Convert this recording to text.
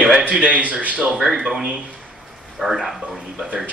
Anyway, at 2 days, they're still very bony, or not bony, but they're